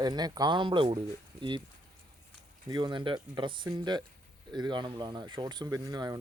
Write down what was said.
എന്നെ കാണുമ്പോഴേ ഓടുക. എനിക്ക് തോന്നുന്നു എന്റെ ഡ്രസ്സിന്റെ ഇത് കാണുമ്പോഴാണ്, ഷോർട്സും ബെന്നിനും ആയതുകൊണ്ട്.